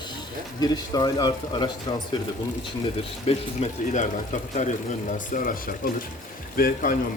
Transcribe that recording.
Giriş dahil artı araç transferi de bunun içindedir. 500 metre ileriden kafeteryanın önünden size araçlar alır ve kanyon.